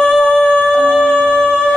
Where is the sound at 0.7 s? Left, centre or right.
Right.